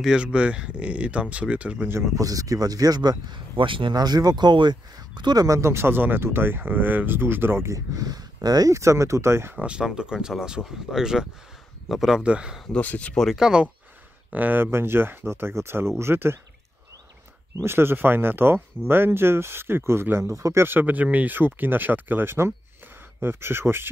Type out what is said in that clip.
Wierzby i tam sobie też będziemy pozyskiwać wierzbę właśnie na żywokoły, które będą sadzone tutaj wzdłuż drogi. I chcemy tutaj aż tam do końca lasu. Także naprawdę dosyć spory kawał będzie do tego celu użyty. Myślę, że fajne to będzie z kilku względów. Po pierwsze, będziemy mieli słupki na siatkę leśną w przyszłości.